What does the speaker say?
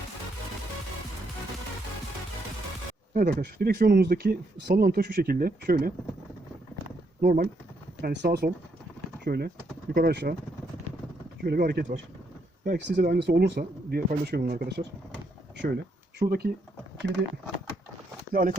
Evet arkadaşlar, direksiyonumuzdaki sallantı şu şekilde. Şöyle. Normal. Yani sağ sol. Şöyle. Yukarı aşağı. Şöyle bir hareket var. Belki size de aynısı olursa diye paylaşıyorum arkadaşlar. Şöyle. Şuradaki kilidi bir alet.